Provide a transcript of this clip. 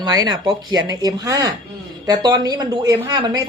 ไว้นะป๊อปเขียนใน M5 แต่ตอนนี้มันดู M5 มันไม่